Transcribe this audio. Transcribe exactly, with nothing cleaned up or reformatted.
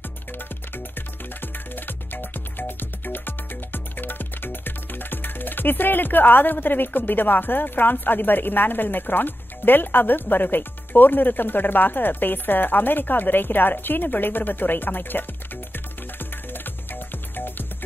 இஸ்ரேலுக்கு ஆதரவு தெரிவிக்கும் விதமாக பிரான்ஸ் அதிபர் இமானுவேல் மெக்ரான் டெல் அவிவ் வருகை. போர் நிறுத்தம் தொடர்பாக பேச அமெரிக்கா விரைகிறார் சீன வெளியுறவுத்துறை அமைச்சர்.